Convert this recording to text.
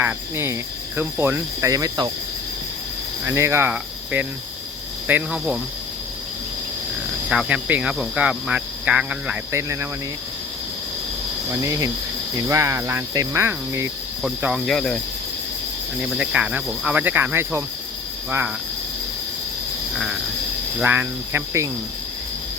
าศนี่ครึ้มฝนแต่ยังไม่ตก อันนี้ก็เป็นเต็นท์ของผม ชาวแคมปิ้งครับผมก็มากางกันหลายเต็นท์เลยนะวันนี้ วันนี้เห็นว่าลานเต็มมากมีคนจองเยอะเลย อันนี้บรรยากาศนะผมเอาบรรยากาศมาให้ชม ว่า ลานแคมปิ้ง